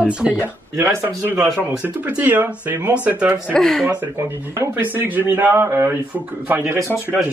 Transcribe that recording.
Aussi d'ailleurs. Il reste un petit truc dans la chambre, donc c'est tout petit, hein. C'est mon setup, c'est mon coin, c'est le coin Guigui. Mon PC que j'ai mis là, il faut que, enfin, il est récent celui-là, j'ai